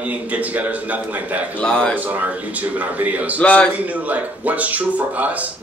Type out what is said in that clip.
Get-togethers, nothing like that. Because we focus on our YouTube and our videos. Lies. So we knew like what's true for us.